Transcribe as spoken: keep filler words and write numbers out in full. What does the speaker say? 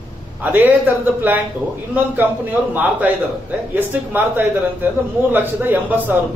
ಅದೇ ತರದ ಪ್ಲಾಂಟ್ ಇನ್ನೊಂದು ಕಂಪನಿಯವರು ಮಾರ್ತಾ ಇದಾರಂತೆ. ಎಷ್ಟಕ್ಕೆ ಮಾರ್ತಾ ಇದಾರಂತೆ ಅಂದ್ರೆ ಮೂರ್ ಲಕ್ಷದ ಎಂಬತ್ ಸಾವಿರ.